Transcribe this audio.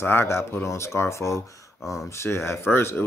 I got put on Scarfo. Shit, at first it